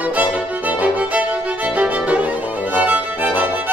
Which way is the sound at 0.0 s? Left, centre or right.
Centre.